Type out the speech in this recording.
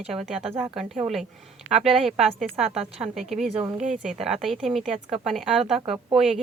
याच्यावरती आता झाकण ठेवलं आहे. आपल्याला हे 5 ते 6 तास छानपैकी भिजवून घ्यायचे. तर आता इथे मी त्याच कपाने अर्धा कप पोहे.